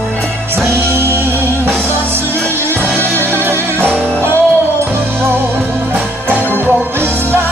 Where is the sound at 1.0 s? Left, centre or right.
Right.